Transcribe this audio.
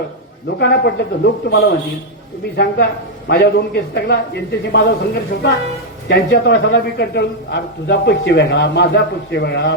लोकांना पटलं तर लोक तुम्हाला म्हणतील. तुम्ही सांगता माझ्या दोन केस टाकला, यांच्याशी माझा संघर्ष होता, त्यांच्या त्रासाला मी कंटाळून. अरे तुझा पक्ष वेगळा, माझा पक्ष वेगळा.